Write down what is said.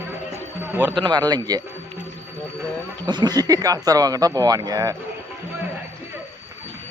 ஒருத்தனும் வரல இங்கே. காசு தருவாங்க தான் போவானுங்க.